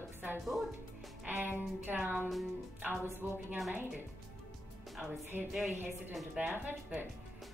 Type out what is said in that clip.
So good, and I was walking unaided. I was very hesitant about it, but